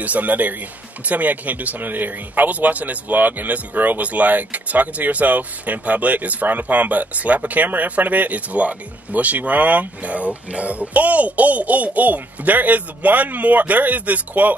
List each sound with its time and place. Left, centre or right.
0.0 s speech: right